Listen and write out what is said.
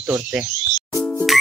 तोड़ते हैं।